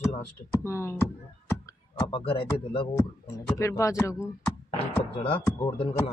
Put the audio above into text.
Last. हाँ। आप अगर आए दे वो। फिर बाजरा को। दीपक जड़ा गोवर्धन का।